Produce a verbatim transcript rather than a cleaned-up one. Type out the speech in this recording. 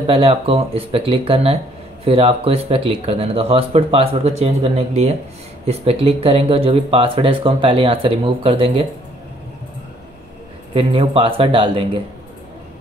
पहले आपको इस पर क्लिक करना है, फिर आपको इस पर क्लिक कर देना है। तो हॉटस्पॉट पासवर्ड को चेंज करने के लिए इस पर क्लिक करेंगे और जो भी पासवर्ड है इसको हम पहले यहाँ से रिमूव कर देंगे, फिर न्यू पासवर्ड डाल देंगे।